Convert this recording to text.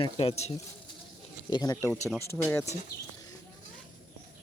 একটা আছে, এখানে একটা উচ্ছে নষ্ট হয়ে গেছে।